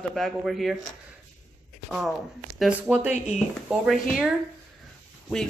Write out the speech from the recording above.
The bag over here. That's what they eat. Over here, we